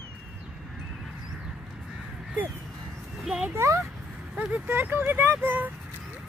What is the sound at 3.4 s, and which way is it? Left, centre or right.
Speech, right.